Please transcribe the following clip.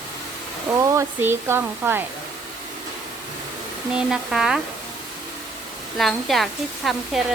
โอ้ สีกล้องค่อย นี่นะคะ หลังจากที่ทำเค